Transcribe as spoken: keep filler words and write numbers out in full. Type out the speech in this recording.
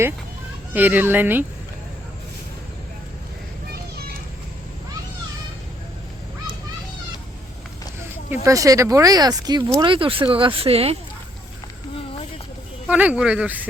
এই রেল লাইনে। এই পাশে এটা বড়ই গাছ, কি বড়ই ধরছে গো গাছে, অনেক বড়ই ধরছে।